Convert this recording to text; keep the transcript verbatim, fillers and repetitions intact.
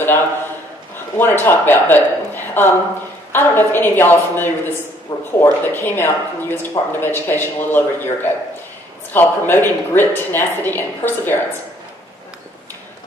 That I want to talk about, but um, I don't know if any of y'all are familiar with this report that came out from the U S Department of Education a little over a year ago. It's called Promoting Grit, Tenacity, and Perseverance.